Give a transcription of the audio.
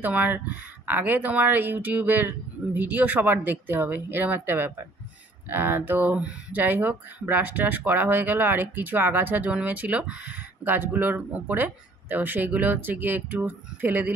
তোমার আগে তোমার ইউটিউবের ভিডিও সবার দেখতে হবে, এরকম একটা ব্যাপার। তো যাই হোক, ব্রাশ ট্রাশ করা হয়ে গেল। আর কিছু আগাছা জন্মেছিল গাছগুলোর উপরে, তো সেইগুলো হচ্ছে গিয়ে একটু ফেলে দিলাম।